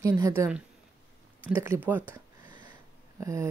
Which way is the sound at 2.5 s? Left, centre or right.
Centre.